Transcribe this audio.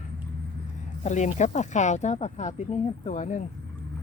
ปลาหลิมกับป๋าขาวเจ้า ป๋าขาวติดนี่แหมตั๋วนึ่ง